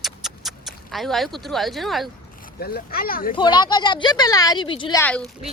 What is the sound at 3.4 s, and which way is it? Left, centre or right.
Speech, centre.